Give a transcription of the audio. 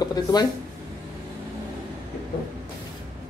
Kapatid, bay.